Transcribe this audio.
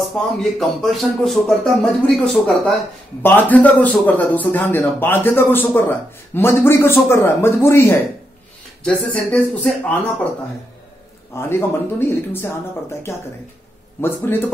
Form ये compulsion को show करता है, मजबूरी को शो करता है, बाध्यता को शो करता है। दोस्तों ध्यान देना, बाध्यता को शो कर रहा है, मजबूरी को शो कर रहा है, मजबूरी है। जैसे सेंटेंस, उसे आना पड़ता है, आने का मन तो नहीं है लेकिन उसे आना पड़ता है, क्या करें, मजबूरी नहीं तो।